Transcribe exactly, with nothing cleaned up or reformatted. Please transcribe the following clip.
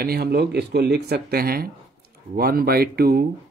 यानी हम लोग इसको लिख सकते हैं one by two.